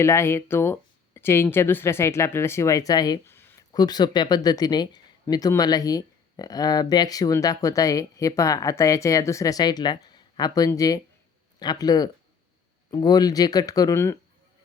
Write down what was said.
आहे तो चेनच्या दुसऱ्या साईडला आपल्याला शिवायचा आहे. खूप सोप्या पद्धतीने मी तुम्हाला ही बॅग शिवून दाखवत आहे. हे पहा, आता याच्या या दुसऱ्या साईडला आपण जे आपलं गोल जे कट करून.